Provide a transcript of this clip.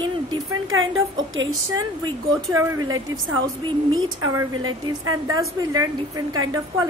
In different kind of occasion, we go to our relatives' house, we meet our relatives, and thus we learn different kind of qualities.